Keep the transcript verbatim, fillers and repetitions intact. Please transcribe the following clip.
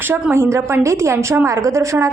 महेंद्र पंडित यांच्या मार्गदर्शनाखाली.